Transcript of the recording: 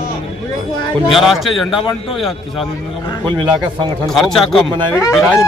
या राष्ट्रीय झंडा बांटो या किसान यूनियन का बांटो। कुल मिलाकर संगठन खर्चा कम। बनाए। बिल्कुल।